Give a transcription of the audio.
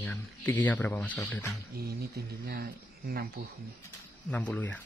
Tingginya berapa Mas kalau boleh tahu? Ini tingginya 60 ini. 60 ya.